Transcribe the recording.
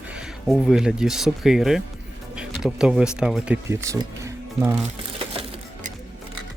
У вигляді сокири. Тобто ви ставите піцу на.